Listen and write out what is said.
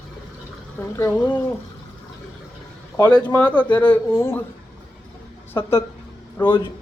કેમ કે હું કોલેજમાં હતો ત્યારે ઊંઘ સતત રોજ.